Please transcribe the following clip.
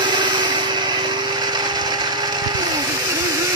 (no speech)